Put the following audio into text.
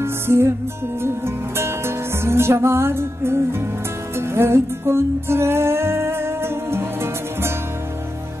Siempre sin llamarte encontré.